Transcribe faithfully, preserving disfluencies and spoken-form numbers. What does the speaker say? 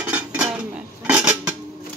Verme.